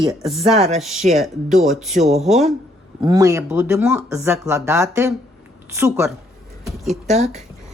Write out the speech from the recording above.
Зараз ще до цього ми будемо закладати цукор. І так.